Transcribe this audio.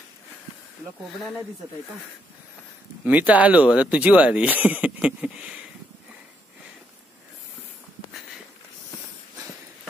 तुला कोबण्या नाही दिसत आहे का? मी तर आलो, आता तुझी वारी.